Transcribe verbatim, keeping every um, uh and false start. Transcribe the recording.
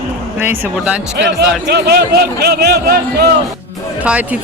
Neyse, buradan çıkarız artık. Thai.